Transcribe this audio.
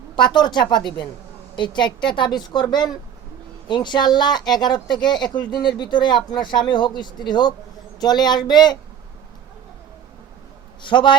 পাথর চাপা দিবেন। এই চারটা তাবিজ করবেন, ইনশাআল্লাহ 11 থেকে 21 দিনের ভিতরে আপনার স্বামী হোক স্ত্রী হোক চলে আসবে। সবাই।